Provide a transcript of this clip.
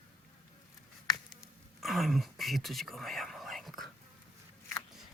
Ой, квіточка моя маленька.